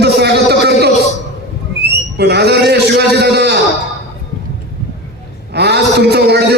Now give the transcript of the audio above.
स्वागत तर करतोच, पण आदरणीय शिवाजी दादा, आज तुमचा वाढदिवस.